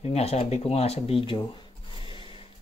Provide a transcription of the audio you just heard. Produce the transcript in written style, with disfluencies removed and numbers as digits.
Yun nga, sabi ko nga sa video,